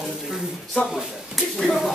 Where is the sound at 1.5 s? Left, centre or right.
Centre.